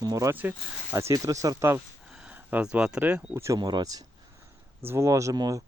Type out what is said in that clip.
Році, а ці три сорта, раз, два, три, у цьому році. Зволожимо.